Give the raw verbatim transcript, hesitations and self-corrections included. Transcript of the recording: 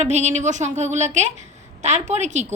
ভেঙে নিব সংখ্যাগুলোকে। তারপরে কি?